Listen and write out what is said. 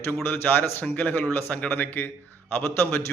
ഏറ്റവും കൂടുതൽ ചാരശൃംഖലകളുള്ള സംഘടനയ്ക്ക് അബദ്ധം പറ്റി.